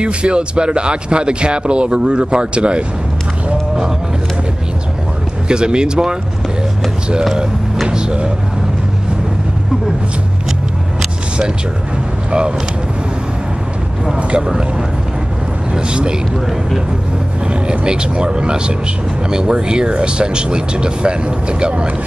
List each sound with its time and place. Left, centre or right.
0.0 s speech: right
3.4 s a sound: right
5.5 s speech: right
7.9 s a sound: right
12.3 s speech: right
14.3 s speech: centre
15.7 s speech: right
17.5 s speech: right